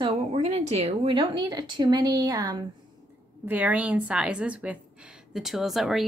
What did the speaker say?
So what we're going to do, we don't need too many varying sizes with the tools that we're